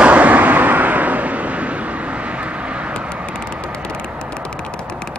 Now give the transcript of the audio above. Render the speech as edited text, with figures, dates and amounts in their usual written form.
(no speech)